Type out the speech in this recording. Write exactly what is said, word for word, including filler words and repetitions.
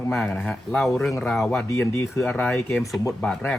มากๆนะฮะ เล่าเรื่องราวว่า ดี แอนด์ ดี คืออะไรเกมสวมบทบาทแรก